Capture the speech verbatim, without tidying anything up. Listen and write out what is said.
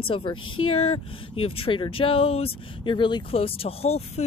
Over here, you have Trader Joe's, you're really close to Whole Foods.